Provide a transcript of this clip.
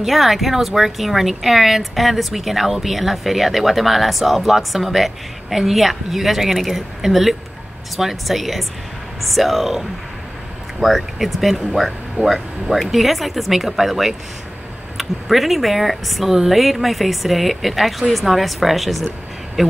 Yeah, I kind of was working, running errands, and this weekend I will be in La Feria de Guatemala, so I'll vlog some of it. And yeah, you guys are gonna get in the loop. Just wanted to tell you guys. So, work. It's been work, work, work. Do you guys like this makeup, by the way? Brittany Bear slayed my face today. It actually is not as fresh as it